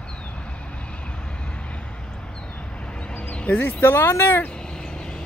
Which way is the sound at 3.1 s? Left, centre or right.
Left.